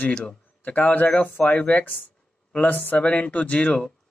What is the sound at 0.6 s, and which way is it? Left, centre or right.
Speech, left.